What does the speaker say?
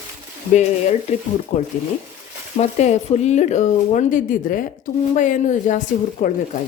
ಎರಡು ಟ್ರಿಪ್ ಹುರ್ಕೊಳ್ತೀನಿ. ಮತ್ತು ಫುಲ್ ಒಣದಿದ್ದಿದ್ರೆ ತುಂಬ ಏನು ಜಾಸ್ತಿ ಹುರ್ಕೊಳ್ಬೇಕಾಗಿಲ್ಲ.